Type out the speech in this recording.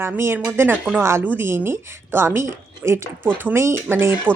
আমি এর মধ্যে না কোনো আলু দিইনি, তো আমি প্রথমেই মানে।